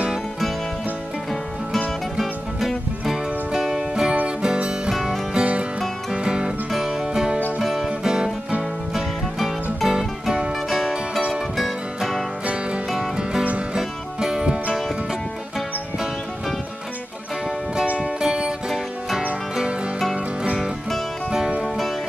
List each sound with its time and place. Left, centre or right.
3.1 s music: centre
3.9 s music: right
5.3 s music: right
6.7 s music: centre
8.0 s music: centre
9.8 s music: centre
13.7 s music: centre
17.9 s music: centre